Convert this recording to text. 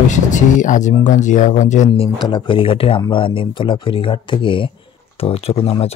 এসেছি আজিমগঞ্জ জিয়াগঞ্জের নিমতলা ফেরিঘাটে। আমরা নিমতলা ফেরিঘাট থেকে তো চলুন আমরা।